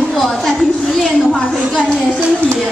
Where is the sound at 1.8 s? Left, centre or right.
Centre.